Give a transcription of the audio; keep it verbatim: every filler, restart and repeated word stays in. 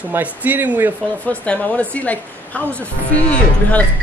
To my steering wheel for the first time. I want to see like how's it feel. To be honest,